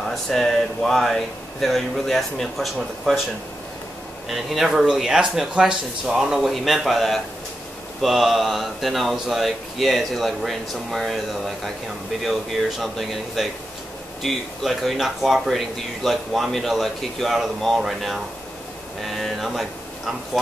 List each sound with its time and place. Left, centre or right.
0.1 s speech: centre
4.3 s speech: centre